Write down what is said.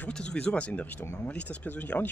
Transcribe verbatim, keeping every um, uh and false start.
Ich wollte sowieso was in der Richtung machen, weil ich das persönlich auch nicht